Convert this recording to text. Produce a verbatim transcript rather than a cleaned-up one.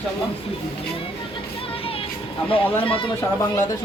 ইনশাআল্লাহ। আমরা অনলাইনের মাধ্যমে সারা বাংলাদেশ।